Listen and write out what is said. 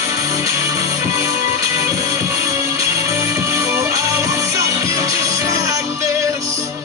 Oh, I want something just like this.